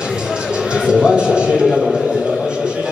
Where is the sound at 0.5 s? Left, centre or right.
Centre.